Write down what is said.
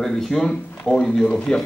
Religión o ideología.